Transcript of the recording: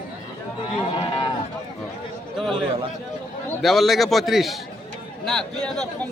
দেওয়ার লেগে 35। না, 2000 কম।